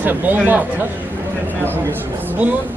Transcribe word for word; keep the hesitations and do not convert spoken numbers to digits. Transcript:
Bomba atar. Bunun.